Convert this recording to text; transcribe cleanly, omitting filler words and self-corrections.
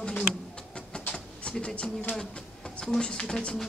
Объема. С помощью светотеневой.